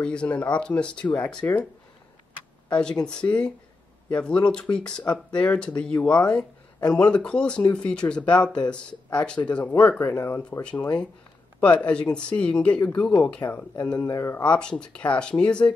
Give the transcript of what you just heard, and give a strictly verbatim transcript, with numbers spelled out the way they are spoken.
We're using an Optimus two X here. As you can see, you have little tweaks up there to the U I, and one of the coolest new features about this actually doesn't work right now, unfortunately, but as you can see, you can get your Google account, and then there are options to cache music.